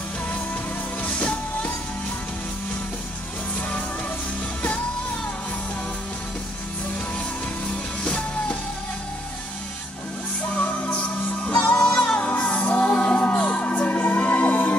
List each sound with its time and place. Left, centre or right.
1.0 s music: left
7.6 s music: left
10.5 s music: left